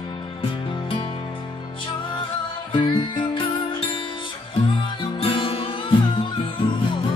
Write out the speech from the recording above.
Jangan biarkan semuanya berlalu.